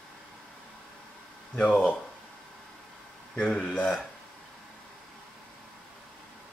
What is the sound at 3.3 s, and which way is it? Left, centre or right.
Speech, centre.